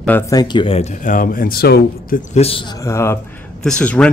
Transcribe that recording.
Thank you, Ed. And so this is